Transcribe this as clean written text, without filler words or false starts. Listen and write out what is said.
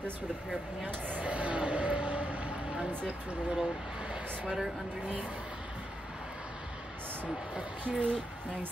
This with a pair of pants, unzipped with a little sweater underneath. Super cute, nice.